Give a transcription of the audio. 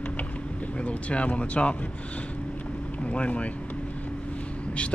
Get my little tab on the top and line my